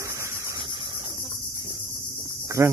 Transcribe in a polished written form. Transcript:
Keren.